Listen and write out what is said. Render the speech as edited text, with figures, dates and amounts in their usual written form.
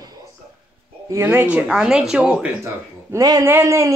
I neće, a neće Opet tako. Ne, ne, ne.